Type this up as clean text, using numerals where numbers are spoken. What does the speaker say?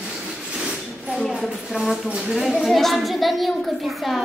Вот эту срамоту убираю, конечно. Там же Данилка писал.